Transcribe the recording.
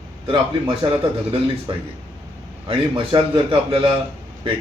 तर आपली मशाल आता धगधगलीच पाहिजे आणि मशाल जर का आपल्याला.